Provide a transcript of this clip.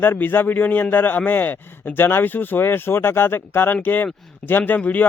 બીજા વિડીયોની અંદર અમે જણાવીશું 100%, કારણ કે જેમ જેમ વિડીયો.